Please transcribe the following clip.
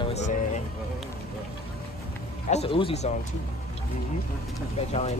What I'm saying? That's an Uzi song too. Mm-hmm. Bet y'all ain't.